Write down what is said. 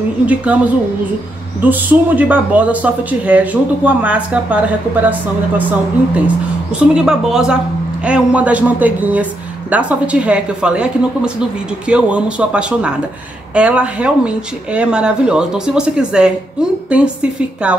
Indicamos o uso do sumo de babosa Soft Hair junto com a máscara para recuperação e hidratação intensa. O sumo de babosa é uma das manteiguinhas da Soft Hair que eu falei aqui no começo do vídeo, que eu amo, sou apaixonada. Ela realmente é maravilhosa. Então, se você quiser intensificar